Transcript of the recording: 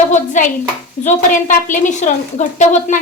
होत जाईल. जोपर्यंत आपले मिश्रण घट्ट होत नाही.